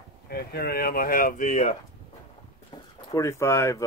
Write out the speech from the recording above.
Okay, here I am. I have the 45